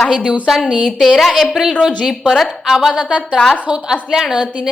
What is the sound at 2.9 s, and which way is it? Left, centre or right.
Speech, right.